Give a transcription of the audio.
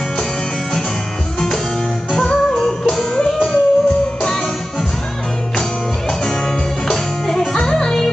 出会い。